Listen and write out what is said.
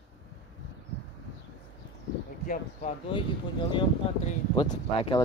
Aqui é para 2 e depois ali é para 3. Puta, pá, aquela.